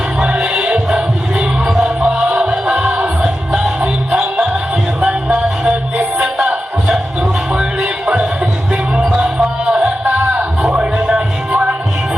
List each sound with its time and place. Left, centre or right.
0.2 s music: centre
2.0 s music: centre
7.2 s music: centre
10.2 s music: right
10.7 s music: centre